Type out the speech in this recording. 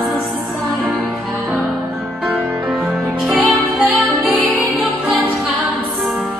Society how you can't let me in your penthouse.